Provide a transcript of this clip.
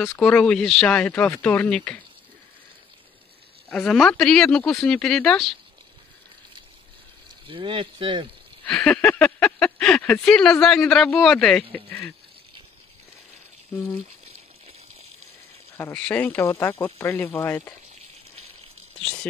Скоро уезжает во вторник. Азамат, привет, Нукусу не передашь? Привет всем. Сильно занят работой. Хорошенько вот так вот проливает. Это ж все.